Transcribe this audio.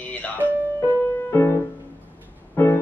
啦。